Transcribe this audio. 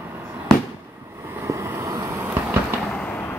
(no speech)